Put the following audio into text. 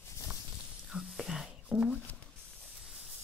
Ok, uno.